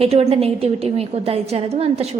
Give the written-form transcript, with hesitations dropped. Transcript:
ఎటువంటి నెగిటివిటీ మీకు దరిచేరదు, అంత.